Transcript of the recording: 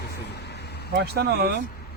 Baştan alalım.